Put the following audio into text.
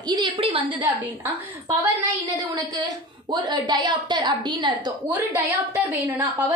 இது எப்படி வந்தது அப்படின்னா, பவர்னா என்னது உனக்கு? ஒரு டயாப்டர் அப்படின்னு அர்த்தம். ஒரு டயாப்டர் வேணும்னா, பவர்.